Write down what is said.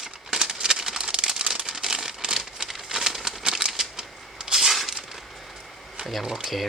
ก็ยังโอเค